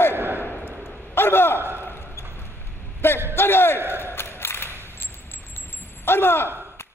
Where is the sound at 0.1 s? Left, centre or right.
Right.